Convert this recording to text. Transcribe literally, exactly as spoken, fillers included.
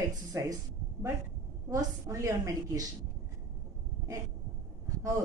Exercise, but was only on medication. However,